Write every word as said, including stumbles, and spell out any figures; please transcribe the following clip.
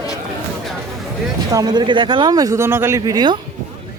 তো আমাদেরকে দেখালাম এই সুধন্যখালির ভিডিও।